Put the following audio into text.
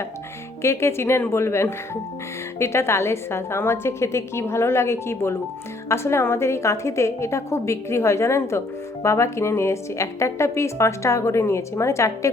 কে কে চিনেন বলবেন। এটা তালের শাঁস, আমার যে খেতে কি ভালো লাগে কি বলবো। আসলে আমাদের এই কাঁথিতে এটা খুব বিক্রি হয় জানেন তো। বাবা কিনে নিয়ে এসেছে, একটা একটা পিস 5 টাকা করে নিয়েছে, মানে 4টে।